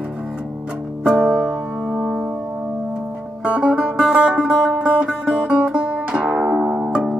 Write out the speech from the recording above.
(no speech)